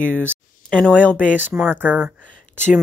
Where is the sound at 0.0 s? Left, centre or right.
Left.